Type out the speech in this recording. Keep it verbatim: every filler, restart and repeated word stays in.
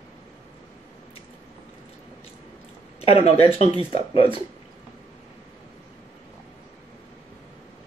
I don't know what that chunky stuff was.